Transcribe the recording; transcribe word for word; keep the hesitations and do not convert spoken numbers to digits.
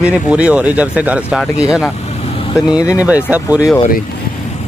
भी नहीं पूरी हो रही। जब से घर स्टार्ट की है ना, तो नींद ही नहीं भाई साहब पूरी हो रही।